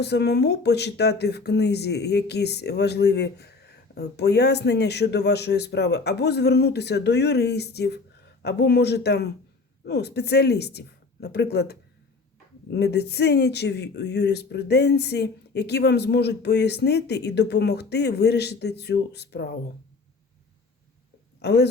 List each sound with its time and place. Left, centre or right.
0.0 s speech: left
21.4 s speech: left